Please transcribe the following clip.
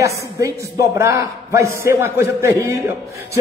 Acidentes dobrar, vai ser uma coisa terrível.